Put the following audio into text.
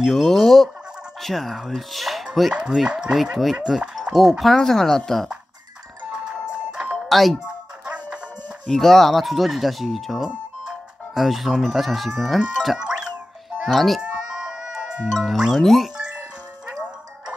엽. 자, 옳지. 호이, 호이, 호이, 호이, 호이. 오, 파란색 나왔다. 아이. 이거 아마 두더지 자식이죠. 아유, 죄송합니다, 자식은. 자, 아니. 아니.